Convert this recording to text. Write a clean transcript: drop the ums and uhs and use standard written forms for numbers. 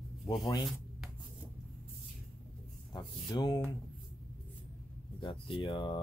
Wolverine, Doctor Doom. We got the